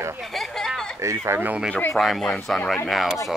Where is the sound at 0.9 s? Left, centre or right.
Right.